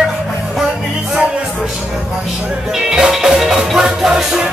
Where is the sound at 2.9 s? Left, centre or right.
Centre.